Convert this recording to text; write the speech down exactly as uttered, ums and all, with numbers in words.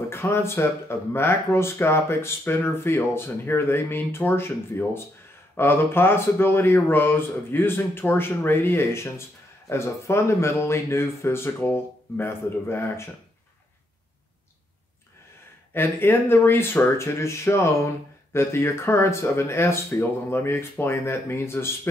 The concept of macroscopic spinor fields, and here they mean torsion fields, uh, the possibility arose of using torsion radiations as a fundamentally new physical method of action. And in the research, it is shown that the occurrence of an S field, and let me explain that means a spin.